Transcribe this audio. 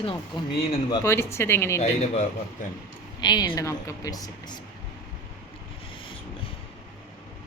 നോക്കും. മീനൊന്ന് വറുത്തു. പൊരിച്ചത് എങ്ങനെയുണ്ട്? കയ്യില് വറുത്തതാണ്. എങ്ങനെയുണ്ട് നോക്കാം പൊരിച്ചത്.